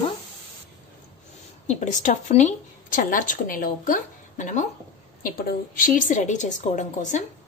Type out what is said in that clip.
ఇప్పుడు స్టఫ్ని చల్లార్చుకునే లోపు మనము ఇప్పుడు షీట్స్ రెడీ చేసుకోవడం కోసం.